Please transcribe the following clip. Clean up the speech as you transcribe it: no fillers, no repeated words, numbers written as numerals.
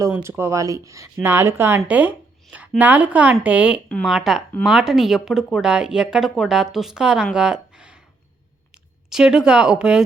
ఉంచుకోవాలి. నాలుక అంటే మాట. మాటని ఎప్పుడు కూడా ఎక్కడ కూడా తుస్కారంగా చెడుగా.